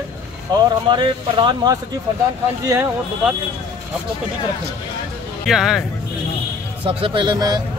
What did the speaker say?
और हमारे प्रधान महासचिव फरजान खान जी हैं, वो दो बात आप लोग के बीच रखेंगे। क्या है? सबसे पहले मैं